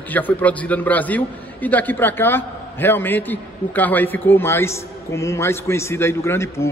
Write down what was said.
Que já foi produzida no Brasil, e daqui para cá, realmente, o carro aí ficou mais comum, mais conhecido aí do grande público.